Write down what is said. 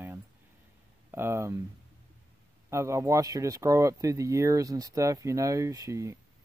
I watched her just grow up through the years and stuff, you know. She